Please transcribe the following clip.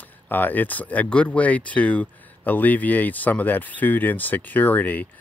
It's a good way to alleviate some of that food insecurity.